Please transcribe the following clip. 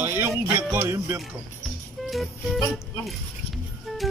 Yung beer ko, yung beer ko.